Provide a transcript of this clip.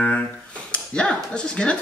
Yeah, let's just get into